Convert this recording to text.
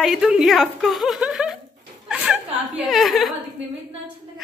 ही दूंगी आपको। काफी अच्छा दिखने में, इतना अच्छा लगा।